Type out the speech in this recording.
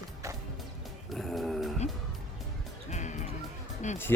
응?